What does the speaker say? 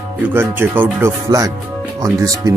You can check out the flag on this.